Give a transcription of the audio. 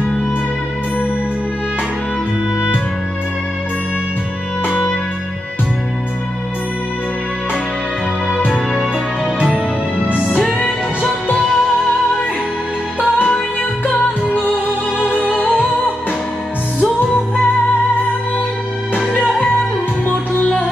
Xin cho tôi như cơn ngủ, giúp em đưa em một lần.